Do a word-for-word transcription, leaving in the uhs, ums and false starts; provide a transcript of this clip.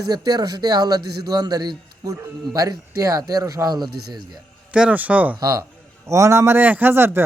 আজকে তেরোশো টাকা হলা দিছি দোকানদারি, বাড়ির টেহা তেরোশো হলা দিছে আজকে। তেরোশো? হ্যাঁ। অন আমার এক হাজার।